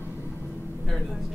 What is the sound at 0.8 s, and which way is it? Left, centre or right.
Vehicle, centre.